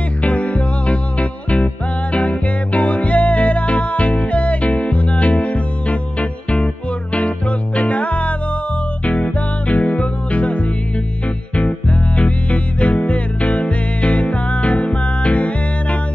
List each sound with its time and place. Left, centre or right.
0.2 s music: left
12.2 s music: left